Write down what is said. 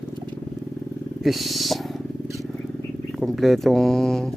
Is kumpletong.